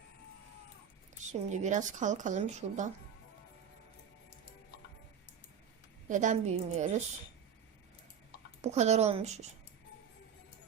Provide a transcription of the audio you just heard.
Şimdi biraz kalkalım şuradan. Neden büyümüyoruz? Bu kadar olmuşuz.